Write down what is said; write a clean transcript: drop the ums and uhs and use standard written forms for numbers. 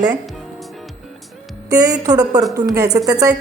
ते थोडं परतून घ्यायचं. त्याचा एक.